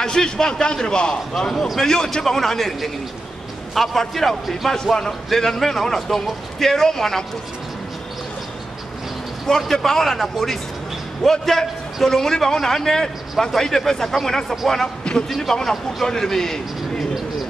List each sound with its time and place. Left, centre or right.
0.0 s a man's voice: centre
9.5 s a man's voice: centre